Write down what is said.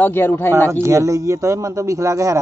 ઘેર ઉઠાઈ નાખી. ઘેર લઈ જઈએ તો મને તો બીક લાગે.